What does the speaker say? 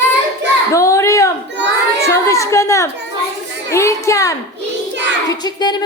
Doğruyum. Çalışkanım. İlkem. Küçüklerimi.